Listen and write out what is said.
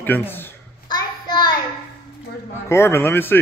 Pumpkins. Corbin, let me see.